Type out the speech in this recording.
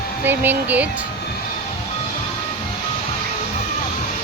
এই main gate.